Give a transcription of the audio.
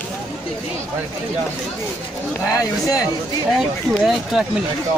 ভাই হইছে? একটু এক মিনিট।